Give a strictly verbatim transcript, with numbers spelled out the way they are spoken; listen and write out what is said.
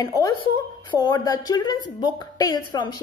And also for the children's book Tales from